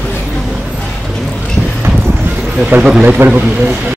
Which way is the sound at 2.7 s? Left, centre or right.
Right.